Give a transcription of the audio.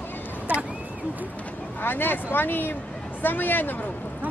Tako. A ne, skloni samo jednom rukom.